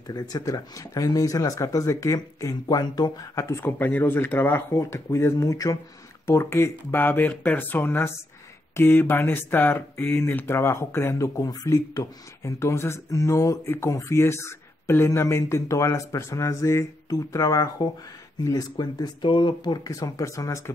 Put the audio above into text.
Etcétera. También me dicen las cartas de que en cuanto a tus compañeros del trabajo te cuides mucho, porque va a haber personas que van a estar en el trabajo creando conflicto. Entonces no confíes plenamente en todas las personas de tu trabajo, ni les cuentes todo, porque son personas que